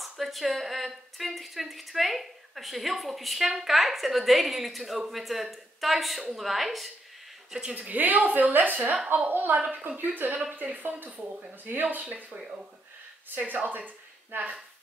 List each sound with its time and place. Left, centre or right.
0.0 s a woman's voice: centre
7.8 s a woman's voice: right